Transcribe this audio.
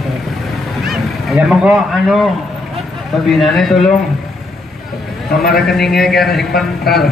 Ya monggo anu pembinane tolong nomor rekeningnya kira sing pental.